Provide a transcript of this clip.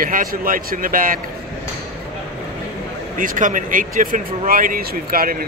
Your hazard lights in the back. These come in 8 different varieties. We've got them in